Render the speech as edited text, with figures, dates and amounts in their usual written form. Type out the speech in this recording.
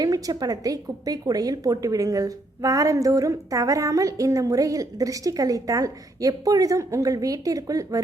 எலுமிச்சை பழத்தை குப்பை கூடையில் போட்டுவிடுங்கள். வாரந்தோறும் தவறாமல் இந்த முறையில் திருஷ்டி கழித்தால் எப்பொழுதும் உங்கள் வீட்டிற்குள்.